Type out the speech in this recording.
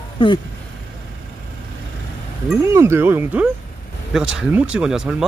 없는데요, 형들? 내가 잘못 찍었냐, 설마?